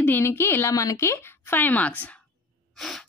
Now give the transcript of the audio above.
దీనికి ఇలా మనకి 5 మార్క్స్.